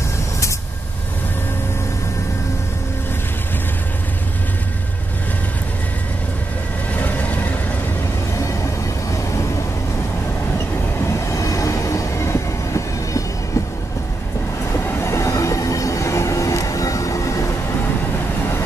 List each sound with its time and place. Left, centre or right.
7.0 s vehicle: left
11.0 s train: left
14.9 s train: left